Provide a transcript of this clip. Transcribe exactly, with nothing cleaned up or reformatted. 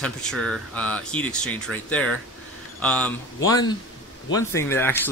Temperature uh, heat exchange right there. Um, one, one thing that actually